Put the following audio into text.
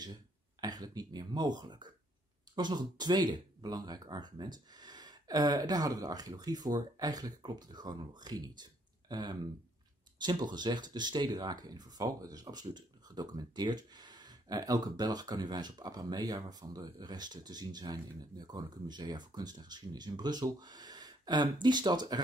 Eigenlijk niet meer mogelijk. Er was nog een tweede belangrijk argument. Daar hadden we de archeologie voor. Eigenlijk klopte de chronologie niet. Simpel gezegd, de steden raken in verval. Het is absoluut gedocumenteerd. Elke Belg kan nu wijzen op Apamea, waarvan de resten te zien zijn in de Koninklijke Musea voor Kunst en Geschiedenis in Brussel. Die stad